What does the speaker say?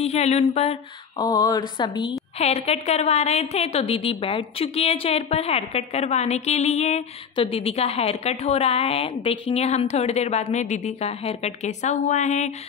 Salon पर और सभी हेयर कट करवा रहे थे। तो दीदी बैठ चुकी है चेयर पर हेयर कट करवाने के लिए। तो दीदी का हेयर कट हो रहा है, देखेंगे हम थोड़ी देर बाद में दीदी का हेयर कट कैसा हुआ है।